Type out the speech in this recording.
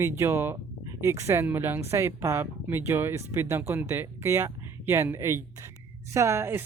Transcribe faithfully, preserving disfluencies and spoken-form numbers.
Medyo iksan mo lang. Sa hip hop, medyo speed ng konti. Kaya yan, eight. Sa.